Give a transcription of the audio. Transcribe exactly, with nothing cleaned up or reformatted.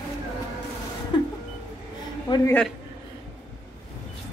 What we are?